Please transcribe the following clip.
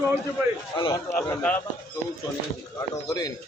હાલો, 1480 આટો કરીને.